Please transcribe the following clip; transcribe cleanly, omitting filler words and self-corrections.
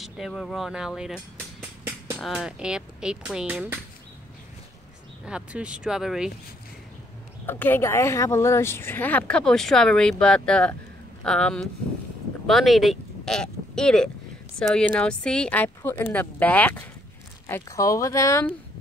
They will run out later. Eggplant. I have two strawberry. Okay, guys, I have a couple of strawberry, but the bunny, they eat it. So, you know, see, I put in the back. I cover them.